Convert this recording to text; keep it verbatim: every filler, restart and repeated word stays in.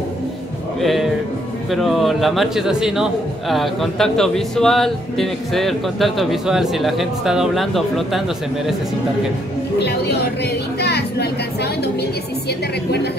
Eh, pero la marcha es así, ¿no? Ah, contacto visual, tiene que ser contacto visual. Si la gente está doblando o flotando, se merece su tarjeta. Claudio, reeditas lo alcanzado en dos mil diecisiete, ¿recuerdas?